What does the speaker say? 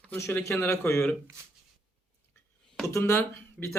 Bunu şöyle kenara koyuyorum. Kutumdan bir